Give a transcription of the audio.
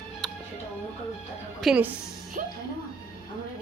Finish.